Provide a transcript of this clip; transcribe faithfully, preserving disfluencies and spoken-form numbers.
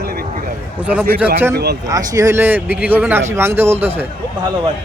পঁচানব্বই চাচ্ছেন, আশি হইলে বিক্রি করবেন, আশি ভাঙতে বলতেছে। খুব ভালো।